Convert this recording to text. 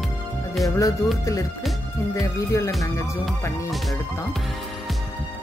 அது எவ்வளோ தூரத்தில் இருக்குது இந்த வீடியோவில் நாங்கள் ஜூம் பண்ணி எடுத்தோம்.